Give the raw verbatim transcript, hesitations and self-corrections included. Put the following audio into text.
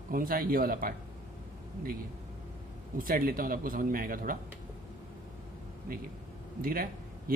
कौन सा, ये वाला पार्ट। देखिए उस साइड लेता हूँ तो आपको समझ में आएगा थोड़ा। देखिए दिख रहा है। ये।